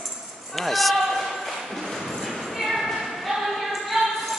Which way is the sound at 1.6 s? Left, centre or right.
Centre.